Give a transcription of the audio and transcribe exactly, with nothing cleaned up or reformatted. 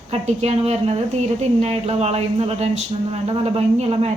കട്ടിക്കാണ് വരുന്നത്. തീരെ തിന്നായിട്ടുള്ള വളയുന്നുള്ള ടെൻഷനൊന്നും വേണ്ട. നല്ല ഭംഗിയുള്ള.